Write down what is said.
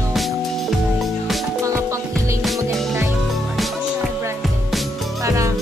Mga pang-kilay na maganda yung mga original branded. Para